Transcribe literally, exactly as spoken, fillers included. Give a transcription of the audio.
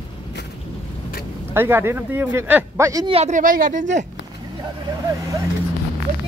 ꯑꯩ ꯒꯥꯔꯗꯦꯟ ꯑꯝꯇ ꯌꯦꯡꯒꯦ꯫ ꯑꯦ ꯚꯥꯏ, ꯏꯟ ꯌꯥꯗ꯭ꯔꯦ ꯚꯥꯏ ꯒꯥꯔꯗꯦꯟꯁꯦ꯫